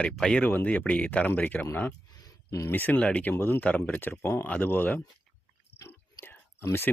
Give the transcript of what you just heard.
பயிர் வந்து எப்படி தரம் பிரிக்கிறோம்னா, மிஷினில் அடிக்கும்போதும் தரம் பிரிச்சிருப்போம். அதுபோக மிஷின்.